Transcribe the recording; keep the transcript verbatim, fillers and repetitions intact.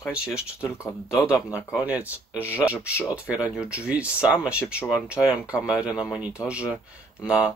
Słuchajcie, jeszcze tylko dodam na koniec, że, że przy otwieraniu drzwi same się przełączają kamery na monitorze na.